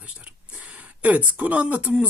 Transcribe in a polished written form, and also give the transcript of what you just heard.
Arkadaşlar. Evet, konu anlatımımız.